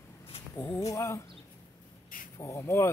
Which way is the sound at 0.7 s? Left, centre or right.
Left.